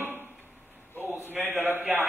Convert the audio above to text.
तो उसमें गलत क्या है?